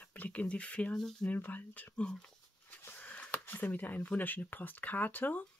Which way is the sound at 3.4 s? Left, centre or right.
Left.